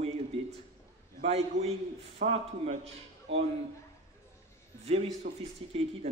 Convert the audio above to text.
Away a bit by going far too much on very sophisticated.